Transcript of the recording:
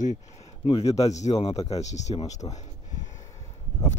Ну, видать, сделана такая система, что